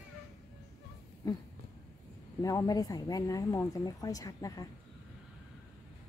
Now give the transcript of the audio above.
แม่อ้อมไม่ได้ใส่แว่นนะ มองจะไม่ค่อยชัดนะคะ